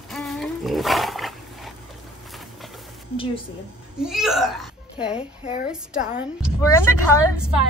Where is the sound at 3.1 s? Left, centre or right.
Centre.